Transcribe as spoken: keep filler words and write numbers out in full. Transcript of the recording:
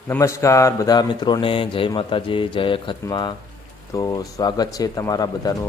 નમસ્કાર બધા મિત્રોને, જય માતાજી, જય ખતમા. તો સ્વાગત છે તમારા બધાનું.